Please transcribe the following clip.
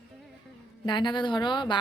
ডাইন হাতে ধরো, বা।